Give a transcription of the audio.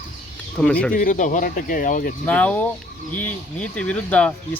ನೀತಿ ವಿರುದ್ಧ ಹೋರಾಟಕ್ಕೆ ಯಾವಾಗ ಎಚ್ಚರಿಕೆ? ನಾವು ಈ ನೀತಿ ವಿರುದ್ಧ ಈ.